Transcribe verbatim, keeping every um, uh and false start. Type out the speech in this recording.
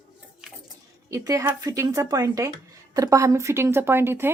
इथे हा फिटिंगचा पॉईंट आहे. तर पहा, मी फिटिंगचा पॉईंट इथे.